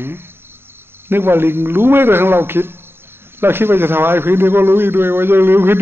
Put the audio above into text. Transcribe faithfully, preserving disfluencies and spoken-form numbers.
นึกว่าลิงรู้ไหมแต่ของเราคิด เราคิดว่าจะถวายพื้นเดียวก็รู้อีกด้วยว่าจะรู้พื้น